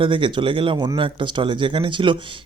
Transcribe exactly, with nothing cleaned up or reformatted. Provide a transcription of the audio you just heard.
দেখে চলে গেলাম অন্য একটা স্টলে, যেখানে ছিল।